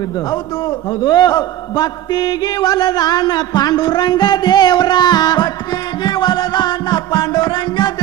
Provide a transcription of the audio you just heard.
ಹೌದು. ಹೌದು. ಭಕ್ತಿಗೆ ಒಲದಾನ ಪಾಂಡುರಂಗ ದೇವರ. ಭಕ್ತಿಗೆ ಒಲದಾನ ಪಾಂಡುರಂಗ.